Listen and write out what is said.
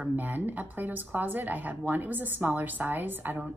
Men at Plato's Closet. I had one, it was a smaller size. I don't